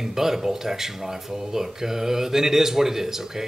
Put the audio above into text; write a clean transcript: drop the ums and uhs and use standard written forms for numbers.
but a bolt action rifle, look, then it is what it is, okay?